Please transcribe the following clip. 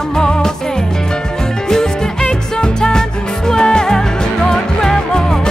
Grandma's hand used to ache sometimes and swell. Lord, Grandma.